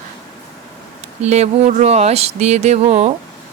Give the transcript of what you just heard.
লেবুর রস দিয়ে দেব।